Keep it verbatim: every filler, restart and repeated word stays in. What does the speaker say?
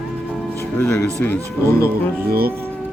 Çıkacak Hüseyin, çıkacak. on dokuz yok.